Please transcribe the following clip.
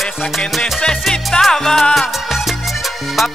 Esa que necesitaba.